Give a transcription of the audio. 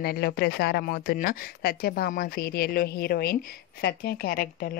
ఛానల్లో ప్రసారమవుతున్న సత్యభామ సీరియల్లో హీరోయిన్ సత్య క్యారెక్టర్లో.